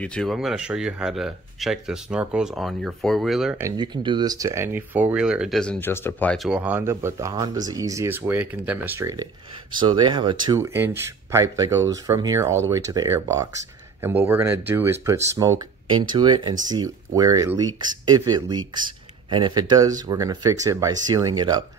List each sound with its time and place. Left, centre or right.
0.0 s speech: centre